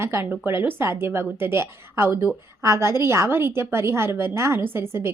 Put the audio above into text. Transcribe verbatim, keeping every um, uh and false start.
ಕಂಡುಕೊಳ್ಳಲು ಸಾಧ್ಯವಾಗುತ್ತದೆ. ಹೌದು, ಹಾಗಾದರೆ ಯಾವ ರೀತಿಯ ಪರಿಹಾರವನ್ನು ಅನುಸರಿಸಬೇಕು?